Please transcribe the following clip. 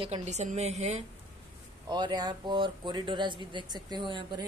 Condition में है। और यहाँ पर कोरिडोरस भी देख सकते हो यहाँ पर है।